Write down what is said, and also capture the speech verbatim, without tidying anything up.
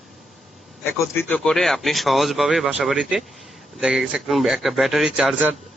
একত্রিত করে আপনি সহজভাবে বাসাবাড়িতে দেখা গেছে একটা ব্যাটারি চার্জার।